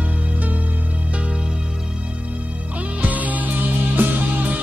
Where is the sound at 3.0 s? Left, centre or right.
Right.